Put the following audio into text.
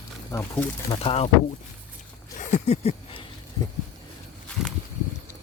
เอาพูด มาท้าเอาพูด